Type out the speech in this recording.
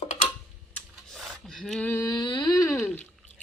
อื้อหือ